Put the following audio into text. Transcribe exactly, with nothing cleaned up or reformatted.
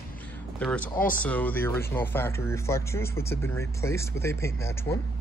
There is also the original factory reflectors, which have been replaced with a paint match one.